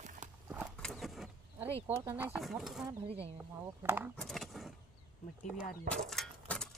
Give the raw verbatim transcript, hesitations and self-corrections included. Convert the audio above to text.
अरे एक और करना इसे बहुत खाना भरी जाएंगे वहाँ वो खुद। मिट्टी भी आ रही है।